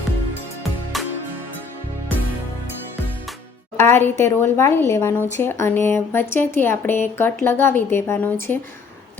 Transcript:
આ રીતે રોલ વાળી લેવાનો છે અને વચ્ચેથી આપણે કટ લગાવી દેવાનો છે.